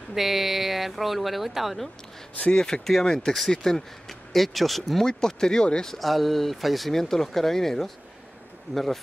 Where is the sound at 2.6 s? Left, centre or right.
Centre.